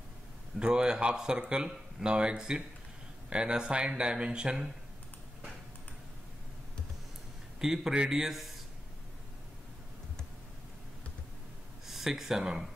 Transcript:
Draw a half circle. Now exit and assign dimension. Keep radius 6 mm.